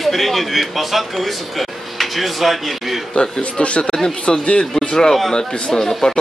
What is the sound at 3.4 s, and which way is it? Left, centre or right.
Speech, left.